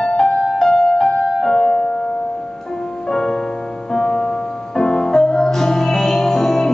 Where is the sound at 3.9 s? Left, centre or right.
Centre.